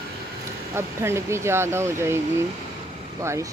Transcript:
अब ठंड भी ज़्यादा हो जाएगी बारिश।